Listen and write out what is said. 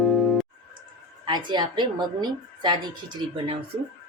આજે આપણે મગની સાદી ખીચડી બનાવશું.